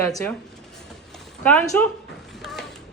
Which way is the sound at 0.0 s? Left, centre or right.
Centre.